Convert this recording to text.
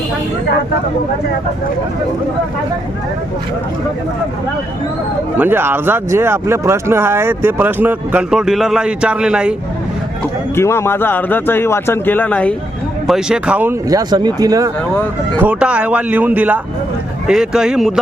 म्हणजे अर्जात जे आपले प्रश्न आहे ते प्रश्न कंट्रोल डीलरला विचारले नाही किंवा माझा अर्जाचंही वाचन केलं नाही. पैसे खाऊन या समितीनं खोटा अहवाल लिहून दिला. एकही मुद्दा.